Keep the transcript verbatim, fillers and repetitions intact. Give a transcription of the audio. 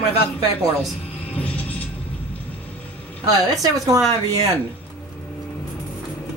Without the Fey portals. Alright, let's see what's going on at the end.